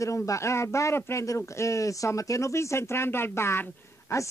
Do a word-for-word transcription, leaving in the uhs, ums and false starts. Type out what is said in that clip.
Un bar, eh, al bar a prendere un... Eh, insomma, ti hanno visto entrando al bar.